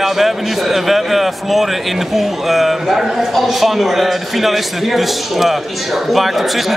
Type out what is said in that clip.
Ja, we hebben verloren in de pool van de finalisten. Dus het maakt op zich niet.